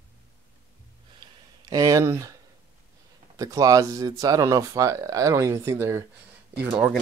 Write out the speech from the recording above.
And the closets, I don't know if I don't even think they're even organized.